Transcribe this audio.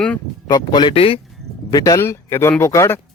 Top quality beetle हे दोन बोकड.